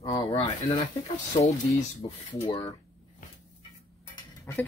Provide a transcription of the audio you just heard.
All right, and then I think I've sold these before. I think